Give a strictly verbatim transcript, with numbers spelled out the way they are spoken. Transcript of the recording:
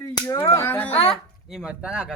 હા? ઈ મસ્તા ના.